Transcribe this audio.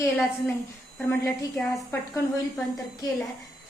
केलाच नाही. तर म्हटलं ठीक आहे, आज पटकन होईल पण, तर केलाय.